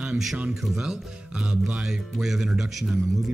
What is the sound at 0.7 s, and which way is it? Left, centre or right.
Speech, right.